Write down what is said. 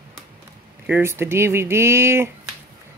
Here's the DVD.